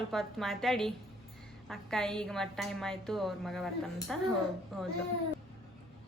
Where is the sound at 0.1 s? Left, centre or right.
Centre.